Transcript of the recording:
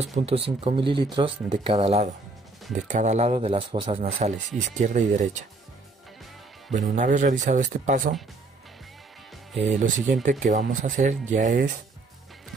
2.5 mililitros de cada lado de las fosas nasales, izquierda y derecha. Bueno, una vez realizado este paso, lo siguiente que vamos a hacer ya es